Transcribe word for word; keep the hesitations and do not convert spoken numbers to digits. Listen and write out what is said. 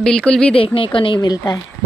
बिल्कुल भी देखने को नहीं मिलता है।